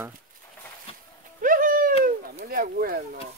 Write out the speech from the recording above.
No le abuelo.